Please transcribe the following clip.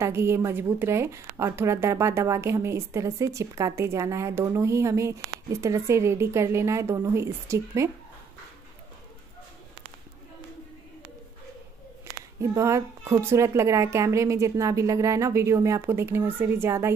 ताकि ये मजबूत रहे। और थोड़ा दबा दबा के हमें इस तरह से चिपकाते जाना है। दोनों ही हमें इस तरह से रेडी कर लेना है, दोनों ही स्टिक में। ये बहुत खूबसूरत लग रहा है, कैमरे में जितना भी लग रहा है ना, वीडियो में आपको देखने में उससे भी ज़्यादा।